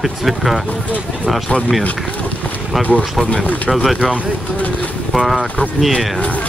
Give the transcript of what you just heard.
Слегка на Шладменко, на гору Шладменко. Показать вам покрупнее.